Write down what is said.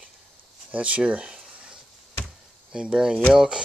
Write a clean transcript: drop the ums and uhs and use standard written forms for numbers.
That's your main bearing yoke.